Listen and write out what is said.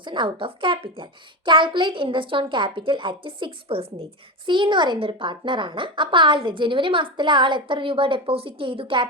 Out of capital. Calculate interest on capital at 6%. C എന്ന് പറയുന്ന ഒരു പാർട്ട്ണറാണ്. അപ്പോൾ ആളുടെ ജനുവരി മാസത്തിലെ ആൾ എത്ര രൂപ ഡെപ്പോസിറ്റ് ചെയ്തു?